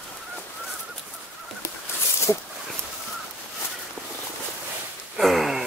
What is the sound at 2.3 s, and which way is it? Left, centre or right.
Speech, left.